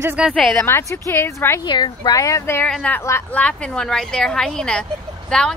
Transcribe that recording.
Just gonna say that my two kids right here, right up there, and that laughing one right there, Hyena, that one.